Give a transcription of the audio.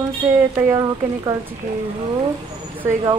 से तैयार होके निकल चुकी हूँ। सोईगांव।